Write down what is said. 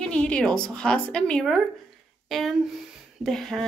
You need. It also has a mirror and the